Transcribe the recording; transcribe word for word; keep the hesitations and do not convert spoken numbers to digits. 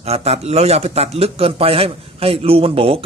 ตัดเราอย่าไปตัดลึกเกินไปให้ให้รูมันโบ